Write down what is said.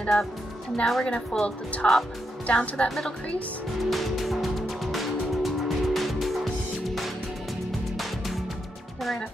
It up, and now we're going to fold the top down to that middle crease. Then we're going to